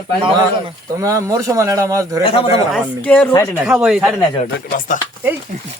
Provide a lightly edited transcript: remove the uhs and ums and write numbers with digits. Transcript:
তোমরা মোর সমান একটা মাছ ধরে আজকে রোস্ট খাবো এটা। এই।